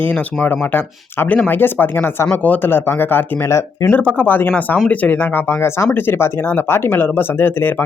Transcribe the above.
நான் சும்மா விட மாட்டேன் அப்படின்னு மகேஷ் பார்த்தீங்கன்னா செம கோவத்தில் இருப்பாங்க கார்த்தி மேலே. இன்னொரு பக்கம் பார்த்தீங்கன்னா சாமுண்டீஸ்வரி தான் காப்பாங்க. சாமுண்டீஸ்வரி பார்த்தீங்கன்னா அந்த பாட்டி மேலே ரொம்ப சந்தேகத்திலே இருப்பாங்க.